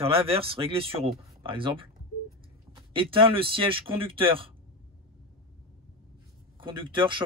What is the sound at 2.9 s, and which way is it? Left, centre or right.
A man's voice, centre.